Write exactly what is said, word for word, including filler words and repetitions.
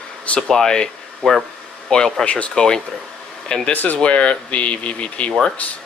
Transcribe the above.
Supply where oil pressure is going through. And this is where the V V T works.